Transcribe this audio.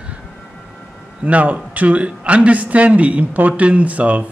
Now, to understand the importance of